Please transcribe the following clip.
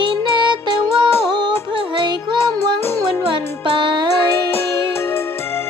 แน่แต่เว้าเพื่อให้ความหวังวันวันๆไป